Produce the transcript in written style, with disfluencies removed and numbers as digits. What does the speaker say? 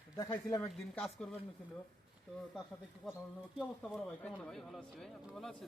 দেখাইছিলাম একদিন কাজ করবেন ছিল, তো তার সাথে একটু কথা বলবো। কি অবস্থা বড় ভাই, কেমন আছেন? ভাই ভালো আছি ভাই, আপনি ভালো আছেন?